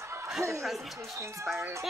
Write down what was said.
The presentation inspired.